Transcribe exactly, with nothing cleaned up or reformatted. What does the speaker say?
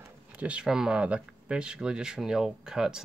Just from uh, the basically just from the old cuts.